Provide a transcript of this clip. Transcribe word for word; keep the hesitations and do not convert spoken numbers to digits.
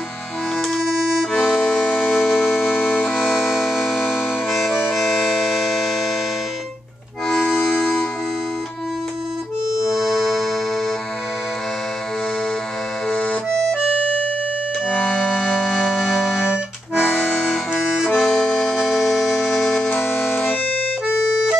(no speech)